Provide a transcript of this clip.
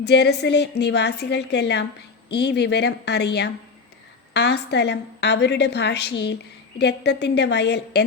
Jerusalem നിവാസികൾക്കെല്ലാം ഈ വിവരം അറിയാം. ആ സ്ഥലം അവരുടെ ഭാഷയിൽ രക്തത്തിന്റെ വയൽ.